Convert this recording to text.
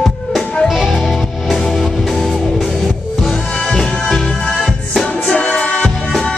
Sometimes.